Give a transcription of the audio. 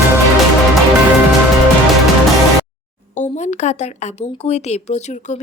Oman, কাতার এবং কুয়েতে প্রচুর।